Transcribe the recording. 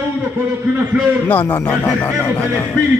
No, no, no, no, no, no, no, no.